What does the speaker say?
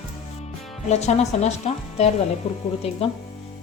आपला छान असा नाश्ता तयार झाला आहे, कुरकुरीत एकदम.